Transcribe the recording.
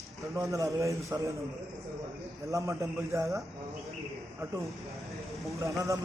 265 survey number Yellamma temple జాగా. అటు ముగ్గురు అన్నదమ్ములు.